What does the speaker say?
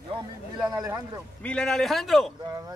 No, Milan Alejandro. Milan Alejandro.